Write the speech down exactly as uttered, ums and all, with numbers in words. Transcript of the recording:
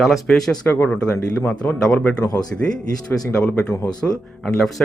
చాలా స్పేషియస్ గా కూడా ఉంటుందండి ఇల్లు మాత్రం. Double bedroom house ఇది. East facing double bedroom house and left side.